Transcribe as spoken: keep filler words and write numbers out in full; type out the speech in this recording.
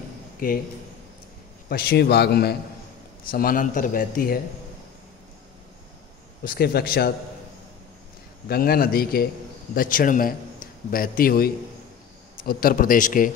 के पश्चिमी भाग में समानांतर बहती है। उसके पश्चात गंगा नदी के दक्षिण में बहती हुई उत्तर प्रदेश के।